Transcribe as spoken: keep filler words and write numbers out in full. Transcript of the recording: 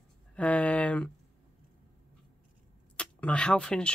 Um, my health insurance.